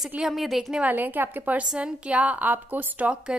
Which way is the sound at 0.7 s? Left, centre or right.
Right.